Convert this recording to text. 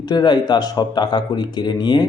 লুটেরাই তার সব টাকা কড়ি কেড়ে নিয়ে।